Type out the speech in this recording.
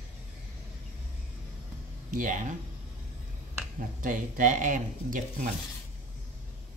Giảng là trị trẻ em giật mình.